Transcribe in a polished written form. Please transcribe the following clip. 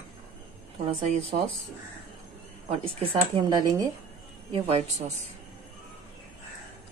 थोड़ा सा ये सॉस, और इसके साथ ही हम डालेंगे ये वाइट सॉस।